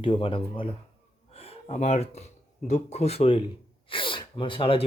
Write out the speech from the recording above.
Video বানাবো বলো? আমার দুঃখ শরীর, আমার সারা।